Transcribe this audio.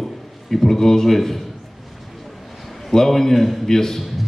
И продолжать плавание без.